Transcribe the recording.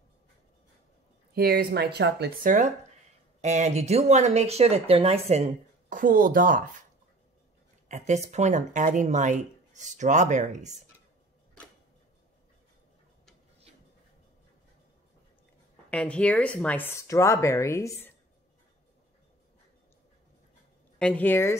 Here's my chocolate syrup. And you do want to make sure that they're nice and cooled off. At this point, I'm adding my strawberries. And here's my strawberries. And here's